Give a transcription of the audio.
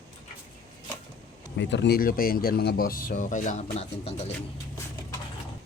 May tornilyo pa yan dyan mga boss. So kailangan pa natin tanggalin.